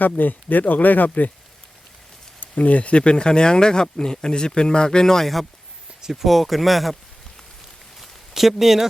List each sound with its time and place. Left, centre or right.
0.0 s speech: left
2.6 s speech: left
5.2 s speech: centre
8.3 s speech: centre